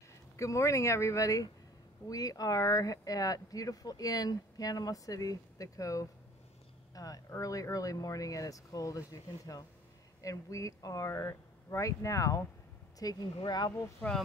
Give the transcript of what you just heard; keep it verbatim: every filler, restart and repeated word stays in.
Good morning, everybody. We are at beautiful in Panama City, the Cove. Uh, early, early morning, and it's cold, as you can tell. And we are right now taking gravel from